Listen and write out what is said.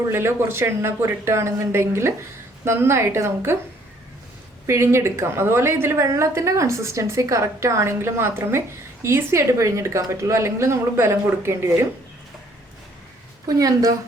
ഉള്ളിൽ കുറച്ച് എണ്ണ പുരട്ടുകയാണെന്നുണ്ടെങ്കിൽ നന്നായിട്ട് നമുക്ക് പിഴിഞ്ഞെടുക്കാം. അതുപോലെ ഇതിൽ വെള്ളത്തിന്റെ കൺസിസ്റ്റൻസി കറക്റ്റ് ആണെങ്കിൽ മാത്രമേ ഈസി ആയിട്ട് പിഴിഞ്ഞെടുക്കാൻ പറ്റുള്ളൂ, അല്ലെങ്കിൽ നമ്മൾ ബലം കൊടുക്കേണ്ടി വരും. അപ്പോൾ ഞാൻ എന്താ